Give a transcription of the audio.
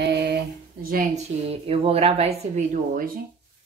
Gente, eu vou gravar esse vídeo hoje.